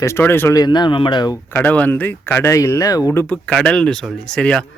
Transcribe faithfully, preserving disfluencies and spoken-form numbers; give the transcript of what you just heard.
ஃபெஸ்டோடய சொல்லியிருந்தேன், நம்மளோட கடை வந்து கடை இல்லை, உடுப்பு கடல்னு சொல்லி, சரியா?